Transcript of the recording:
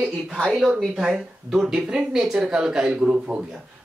Ethyl और methyl दो different nature का अल्काइल ग्रुप हो गया।